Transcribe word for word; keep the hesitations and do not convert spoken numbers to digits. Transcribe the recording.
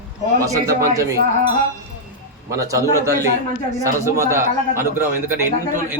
వసంత పంచమి మన చదువుల తల్లి సరస్వమాత అనుగ్రహం. ఎందుకంటే ఎన్ని.